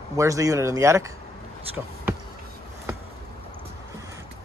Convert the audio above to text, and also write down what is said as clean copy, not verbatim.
Where's the unit? In the attic? Let's go.